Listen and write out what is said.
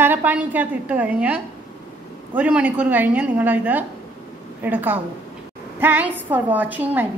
പാനിക്കകത്ത് ഇട്ട് കഴിഞ്ഞ് 1 മണിക്കൂർ കഴിഞ്ഞ് നിങ്ങളിത് എടുക്കാവൂ. Thanks for watching my.